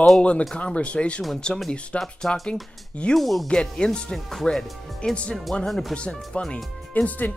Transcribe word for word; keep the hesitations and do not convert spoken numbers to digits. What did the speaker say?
Lull in the conversation when somebody stops talking, you will get instant cred, instant one hundred percent funny, instant.